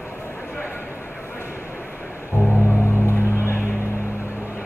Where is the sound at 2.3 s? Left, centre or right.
Left.